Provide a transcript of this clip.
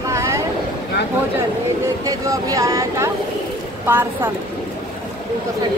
है भोजन, ये देखिए जो अभी आया था पार्सल।